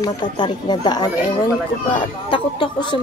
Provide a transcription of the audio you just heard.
Matatarik na daan, ewan ko ba, takot ako sa